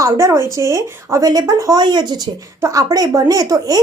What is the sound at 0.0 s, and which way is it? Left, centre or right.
Speech, right.